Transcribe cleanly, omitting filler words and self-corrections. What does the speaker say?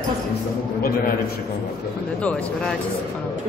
Ode najljepše konobar. Onda dođe, vrati se ponovo.